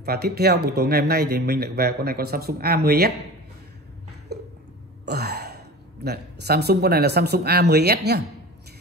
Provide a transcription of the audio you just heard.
Và tiếp theo buổi tối ngày hôm nay thì mình lại về con này, con Samsung A10s. Đây, Samsung con này là Samsung A10s nhá.